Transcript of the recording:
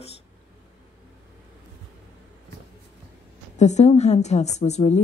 The film Handcuffs was released.